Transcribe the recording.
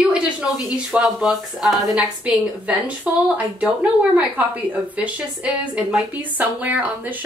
Few additional V.E. Schwab books, the next being Vengeful. I don't know where my copy of Vicious is. It might be somewhere on this